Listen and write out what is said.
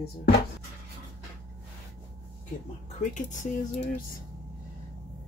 Get my Cricut scissors.